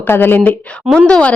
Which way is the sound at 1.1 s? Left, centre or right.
Left.